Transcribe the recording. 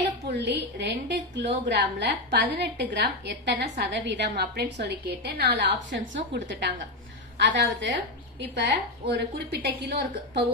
7.2 கிலோகிராம்ல 18 gram எத்தனை சதவீதம் அப்படின்னு சொல்லி கேட்டு 4 ஆப்ஷன்ஸும் கொடுத்துட்டாங்க. அதாவது இப்ப ஒரு குறிப்பிட்ட கிலோ இருக்கு. இப்ப